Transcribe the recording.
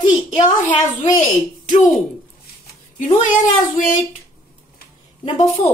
3, air has weight. True. You know air has weight. Number 4.